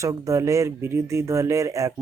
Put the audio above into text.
দলের বিরোধী দলের এক।